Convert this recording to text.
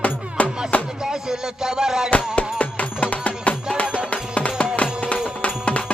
அம்மா சிலுக்க சிலுக்க வரடா. சுமாரி.